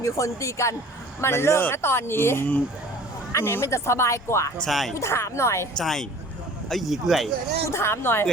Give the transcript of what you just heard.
มีคนตีกัน มันเลิกนะตอนนี้ อันไหนมันจะสบายกว่า ใช่ กูถามหน่อย ใช่ เอาอีกเอื้อย กูถามหน่อย